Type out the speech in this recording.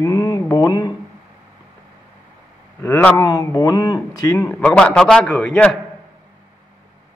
94549 và các bạn thao tác gửi nhá.